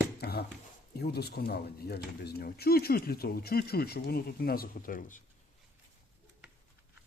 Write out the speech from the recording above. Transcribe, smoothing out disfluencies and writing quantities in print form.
Ага. І удосконалення, як же без нього. Чуть-чуть літолу, чуть-чуть, щоб воно тут не насухо терлося.